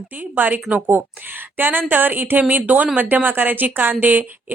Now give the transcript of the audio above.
ती बारीक नको. त्यानंतर इथे मी 2 मध्यम आकाराची कांदे,